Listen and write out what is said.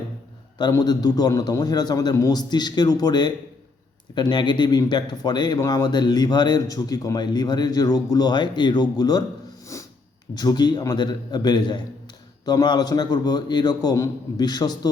তার মধ্যে দুটো অন্যতম, সেটা হচ্ছে আমাদের মস্তিষ্কের উপরে একটা নেগেটিভ ইম্প্যাক্ট পড়ে এবং আমাদের লিভারের ঝুঁকি কমায়। লিভারের যে রোগগুলো হয় এই রোগগুলোর ঝুঁকি আমাদের বেড়ে যায়। তো আমরা আলোচনা করব এইরকম বিশ্বস্ত।